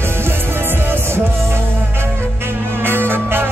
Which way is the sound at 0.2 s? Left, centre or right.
Right.